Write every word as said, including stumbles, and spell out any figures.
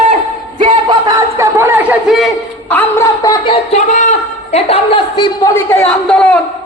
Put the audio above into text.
যে কথা আজকে বলে এসেছি, আমরা প্যাকেজ জমা, এটা আমরা সিম্বলিক এই আন্দোলন।